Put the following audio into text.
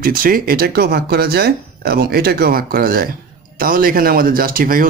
53, এটাকেও ভাগ করা যায় এবং এটাকেও ভাগ করা যায়। তাহলে এখানে আমাদের জাস্টিফাই।